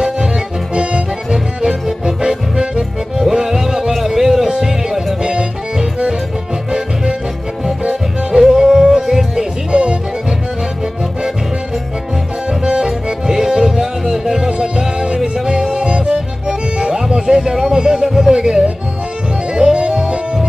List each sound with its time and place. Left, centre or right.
1.3 s music: centre
3.3 s music: centre
7.6 s music: centre
12.4 s music: centre
16.9 s music: centre